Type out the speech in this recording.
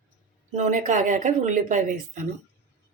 నూనె కాగాక ఉల్లిపాయ వేస్తాను.